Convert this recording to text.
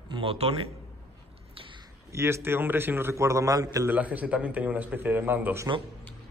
Motone. Y este hombre, si no recuerdo mal, el de la GS también tenía una especie de mandos, ¿no?